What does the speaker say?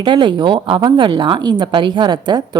விடலையோ அவங்கெல்லாம் இந்த பரிகாரத்தை